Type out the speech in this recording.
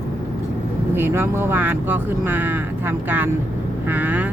เห็นว่าเมื่อวานก็ขึ้นมาทำการหา